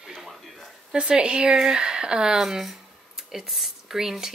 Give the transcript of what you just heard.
We don't want to do that. This right here, it's green tea.